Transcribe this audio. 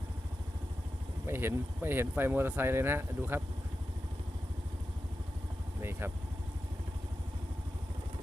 ไม่เห็นไฟมอเตอร์ไซค์เลยนะฮะดูครับ นี่ครับ